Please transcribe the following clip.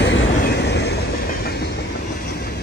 (no speech)